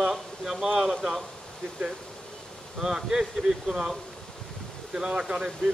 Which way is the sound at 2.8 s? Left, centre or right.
Centre.